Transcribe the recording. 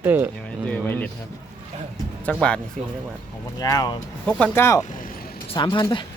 เตอร์ ยังไม่เจอ wireless ครับ จักบาทนี่ซื้อมาจักบาท ของมันยาวครับ 6,900 3,000ไป